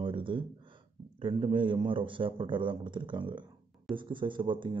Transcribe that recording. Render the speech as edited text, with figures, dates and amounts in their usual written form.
வருது. ரெண்டுமே MRF shaper tyre தான் கொடுத்துருக்காங்க. டிஸ்க் சைஸை பார்த்தீங்கன்னா.